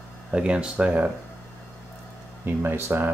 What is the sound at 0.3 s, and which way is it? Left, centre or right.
Speech, centre.